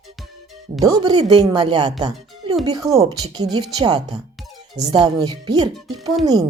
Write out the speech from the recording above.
Добрий день, малята, любі хлопчики, дівчата. З давніх пір і понині.